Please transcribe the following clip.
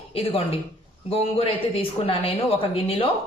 ఇదిగోండి గోంగూర అయితే తీసుకున్నా నేను ఒక గిన్నెలో.